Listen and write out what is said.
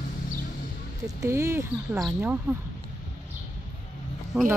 Tí tí là nhỏ.